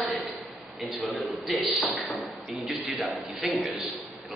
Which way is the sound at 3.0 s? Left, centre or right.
Centre.